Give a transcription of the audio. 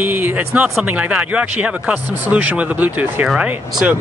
It's not something like that. You actually have a custom solution with the Bluetooth here, right? So